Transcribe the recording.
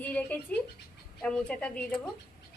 রেখেছি, মোচাটা দিয়ে দেবো।